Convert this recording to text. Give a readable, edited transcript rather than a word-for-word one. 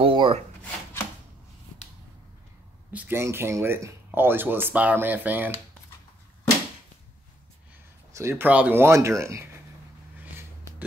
4. This game came with it. Always was a Spider-Man fan. So you're probably wondering,